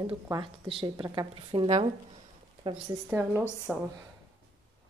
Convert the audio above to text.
Do quarto, deixei pra cá pro final, pra vocês terem uma noção.